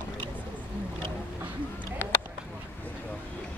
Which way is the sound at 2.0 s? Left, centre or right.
Left.